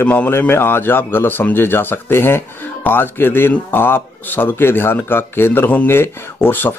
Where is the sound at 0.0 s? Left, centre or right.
Left.